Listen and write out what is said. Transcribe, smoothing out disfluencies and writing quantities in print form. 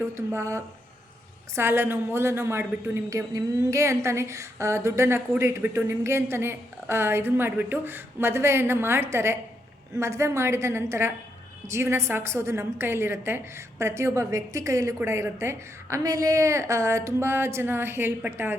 ತುಂಬ ಸಾಲನೋ ಮೂಲನೋ ಮಾಡಿಬಿಟ್ಟು ನಿಮಗೆ ಅಂತಲೇ ದುಡ್ಡನ್ನು ಕೂಡಿಟ್ಬಿಟ್ಟು ನಿಮಗೆ ಅಂತಲೇ ಇದನ್ನು ಮಾಡಿಬಿಟ್ಟು ಮದುವೆಯನ್ನು ಮಾಡ್ತಾರೆ. ಮದುವೆ ಮಾಡಿದ ನಂತರ ಜೀವನ ಸಾಗಿಸೋದು ನಮ್ಮ ಕೈಯಲ್ಲಿರುತ್ತೆ, ಪ್ರತಿಯೊಬ್ಬ ವ್ಯಕ್ತಿ ಕೈಯಲ್ಲೂ ಕೂಡ ಇರುತ್ತೆ. ಆಮೇಲೆ ತುಂಬ ಜನ ಹೇಳ್ಪಟ್ಟ.